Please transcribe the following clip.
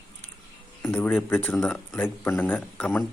இந்த வீடியோ பிடிச்சிருந்தால் லைக் பண்ணுங்கள், கமெண்ட்.